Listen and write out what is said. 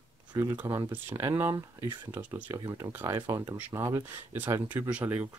Flügel kann man ein bisschen ändern. Ich finde das lustig, auch hier mit dem Greifer und dem Schnabel. Ist halt ein typischer Lego.